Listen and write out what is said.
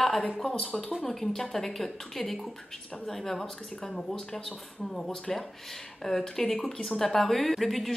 Avec quoi on se retrouve? Donc une carte avec toutes les découpes, j'espère que vous arrivez à voir parce que c'est quand même rose clair sur fond rose clair. Toutes les découpes qui sont apparues. Le but du